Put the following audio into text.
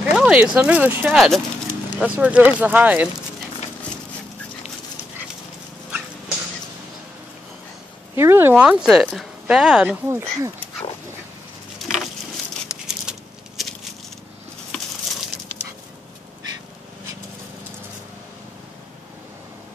Apparently it's under the shed. That's where it goes to hide. He really wants it. Bad. Holy crap.